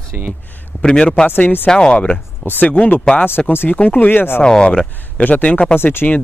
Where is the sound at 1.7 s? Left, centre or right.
Left.